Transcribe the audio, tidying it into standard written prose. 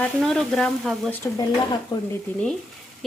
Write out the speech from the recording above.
600 gram ಆಗುವಷ್ಟು ಬೆಲ್ಲ ಹಾಕ್ಕೊಂಡಿದ್ದೀನಿ.